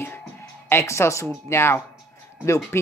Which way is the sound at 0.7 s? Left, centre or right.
Left.